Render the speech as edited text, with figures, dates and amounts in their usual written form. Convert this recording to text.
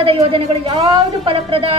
ಯೋಜನೆಗಳು ಯಾವುದು ಫಲಪ್ರದ.